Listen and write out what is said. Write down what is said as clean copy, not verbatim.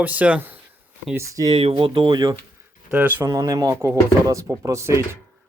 Із тією водою. Теж воно нема кого зараз попросить.